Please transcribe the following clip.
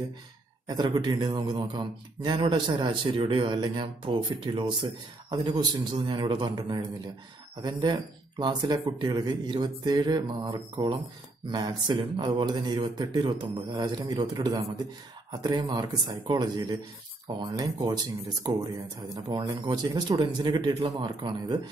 എത്ര കിട്ടിയിട്ടുണ്ടെന്ന് നമുക്ക് നോക്കാം. ഞാനിവിടെ ശരാശരിയുടെയോ അല്ലെങ്കിൽ പ്രോഫിറ്റ് ലോസ് അതിന്റെ ക്വസ്റ്റ്യൻസ് ഞാനിവിടെ പറഞ്ഞിട്ടുണ്ടായിരുന്നില്ല. അതെന്റെ ക്ലാസ്സിലെ കുട്ടികൾക്ക് 27 മാർക്കോളം മാത്സിലും അതുപോലെ തന്നെ 28, 29, ശരാശരി 28 എടുത്താൽ മതി, അത്രയും മാർക്ക് സൈക്കോളജിയിൽ ഓൺലൈൻ കോച്ചിങ്ങിൽ സ്കോർ ചെയ്യാൻ സാധിക്കും. അപ്പോൾ ഓൺലൈൻ കോച്ചിങ്ങിൽ സ്റ്റുഡൻസിന് കിട്ടിയിട്ടുള്ള മാർക്കാണിത്.